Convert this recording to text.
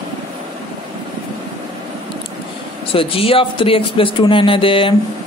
So g of 3x plus 2 என்னது?